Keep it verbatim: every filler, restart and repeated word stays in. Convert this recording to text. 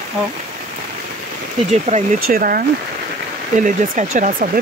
Ó. Pedi pra ele tirar. Ele disse que vai tirar só depois.